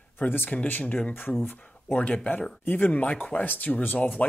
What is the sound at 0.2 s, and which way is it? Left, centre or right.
Speech, left.